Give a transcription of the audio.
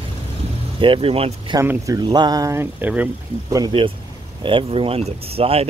Everyone's coming through line. Everyone it is. Everyone's excited.